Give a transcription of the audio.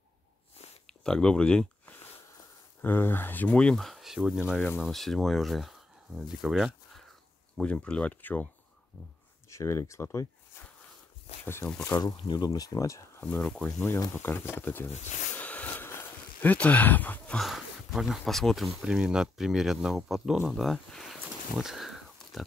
Так, добрый день. Зимуем. Сегодня, наверное, 7 уже декабря. Будем проливать пчел щавелевой кислотой. Сейчас я вам покажу. Неудобно снимать одной рукой, но я вам покажу, как это делается. Это посмотрим на примере одного поддона, да. Вот так.